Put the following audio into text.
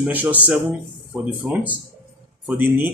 Measure 7 for the front. For the knee,